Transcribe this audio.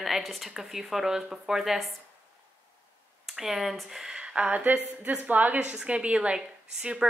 And I just took a few photos before this. And this vlog is just gonna be like super